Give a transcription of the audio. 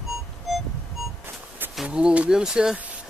Углубимся.